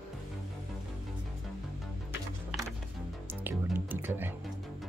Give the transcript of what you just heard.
Okay, warranty card eh.